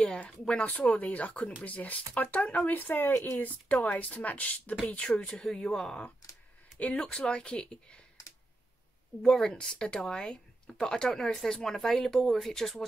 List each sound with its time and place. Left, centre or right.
0.1 s speech: left
9.5 s speech: centre